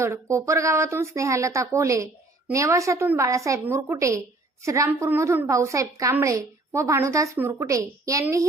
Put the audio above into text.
कोपरगावातून स्नेहलता कोल्हे, नेवाशातून बाळासाहेब मुरकुटे, श्रीरामपूरमधून भाऊसाहेब कांबळे व भानुदास मुरकुटे यांनीही.